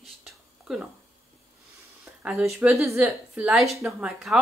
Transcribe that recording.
Genau. Also ich würde sie vielleicht nochmal kaufen.